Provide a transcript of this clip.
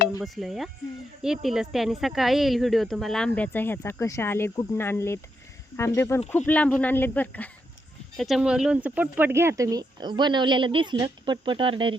येऊन बसलो या. येतीलच ते आणि सकाळी येईल व्हिडिओ तुम्हाला आंब्याचा ह्याचा, कशा आले, कुठून आणलेत. आंबे पण खूप लांबून आणलेत बरं का, त्याच्यामुळं लोणचं पटपट घ्या तुम्ही. बनवलेलं दिसलं की पटपट ऑर्डर.